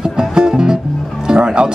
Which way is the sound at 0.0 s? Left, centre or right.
Centre.